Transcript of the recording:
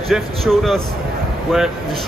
Jeff showed us where the